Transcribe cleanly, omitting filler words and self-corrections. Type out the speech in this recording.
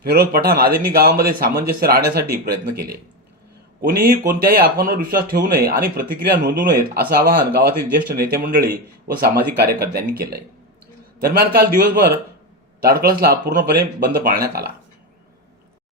फेरोज पठाण आदींनी गावामध्ये सामंजस्य राहण्यासाठी प्रयत्न केले. कोणीही कोणत्याही अफवांवर विश्वास ठेवू नये आणि प्रतिक्रिया नोंदवू नयेत, असं आवाहन गावातील ज्येष्ठ नेते मंडळी व सामाजिक कार्यकर्त्यांनी केलंय. दरम्यान काल दिवसभर ताडकळसला पूर्णपणे बंद पाळण्यात आला.